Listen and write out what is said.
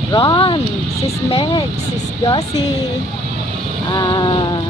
Ron, Sis Meg, Sis Gossie.